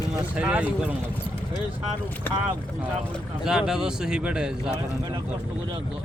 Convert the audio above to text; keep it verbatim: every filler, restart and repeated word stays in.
ছাইরা ই করুন লাগবে। এই সারু খাও। যাটা দোষ সেই বেড়ে যা করেন। কষ্ট করে।